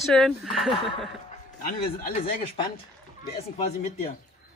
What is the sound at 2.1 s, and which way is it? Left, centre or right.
Speech, centre.